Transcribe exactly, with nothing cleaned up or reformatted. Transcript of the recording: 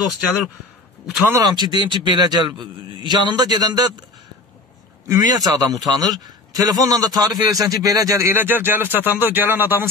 Dost gəlir, utanıram ki, deyim ki, belə gəl. Yanında gedəndə ümumiyyətcə adam utanır. Telefonla da tarif edirsən ki, belə gəl, elə gəl, gəlib çatanda gələn adamın.